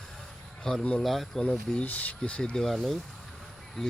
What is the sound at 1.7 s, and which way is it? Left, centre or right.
Speech, left.